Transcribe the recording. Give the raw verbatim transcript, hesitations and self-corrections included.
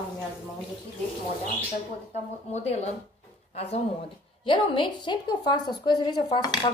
Minhas mãos aqui, deixo molhado para poder estar modelando as almôndegas. Geralmente, sempre que eu faço as coisas, às vezes eu faço, falo.